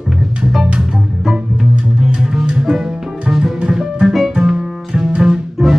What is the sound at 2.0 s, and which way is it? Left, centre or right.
Music, centre.